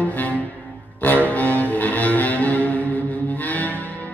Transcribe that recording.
(no speech)